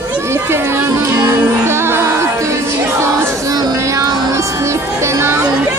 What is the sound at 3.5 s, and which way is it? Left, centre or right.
Music, right.